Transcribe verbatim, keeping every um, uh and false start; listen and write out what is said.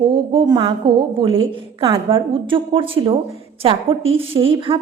ও গো মা গো বলে কাঁদবার উদ্যোগ করছিল, চাকরটি সেই ভাব।